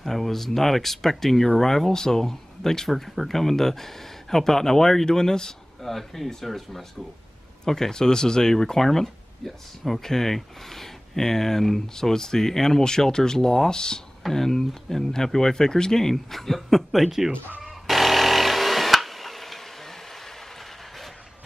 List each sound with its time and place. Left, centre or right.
0.0 s speech: centre
14.2 s speech: centre
17.8 s a sound: centre